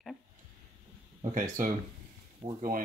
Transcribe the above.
Okay. Okay, so we're going